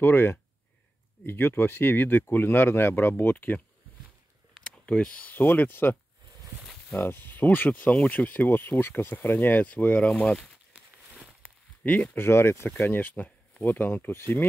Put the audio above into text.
Которая идет во все виды кулинарной обработки. То есть солится, сушится, лучше всего сушка сохраняет свой аромат. И жарится, конечно. Вот она тут.